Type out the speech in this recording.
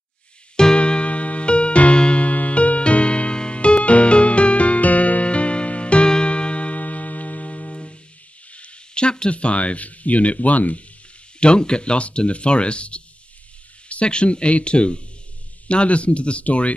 Chapter 5, Unit 1. Don't Get Lost in the Forest. Section A2. Now listen to the story.